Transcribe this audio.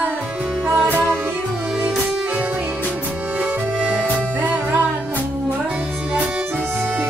Thought of you leaves me weak, and there are no words left to speak.